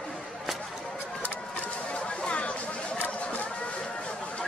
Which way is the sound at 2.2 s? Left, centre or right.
Left.